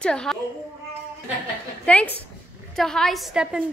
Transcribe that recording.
To high stepping.